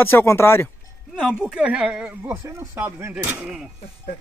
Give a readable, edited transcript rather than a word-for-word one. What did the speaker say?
Pode ser o contrário. Não, porque você não sabe vender fumo.